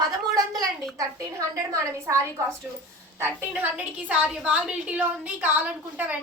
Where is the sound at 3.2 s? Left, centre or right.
Right.